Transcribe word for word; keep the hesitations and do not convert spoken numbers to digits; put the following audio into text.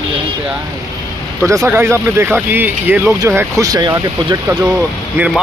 यहीं पे आए हैं। तो जैसा गाइस आपने देखा कि ये लोग जो है खुश हैं यहाँ के प्रोजेक्ट का जो निर्माण।